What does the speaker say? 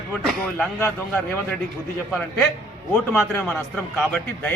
లంగా దొంగ రేవంత్ రెడ్డికి బుద్ధి చెప్పాలంటే ఓటు మాత్రమే మన అస్త్రం. కాబట్టి.